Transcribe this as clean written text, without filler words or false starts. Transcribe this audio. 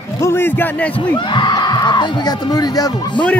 Who Lee's got next week? I think we got the Moody Devils. Moody.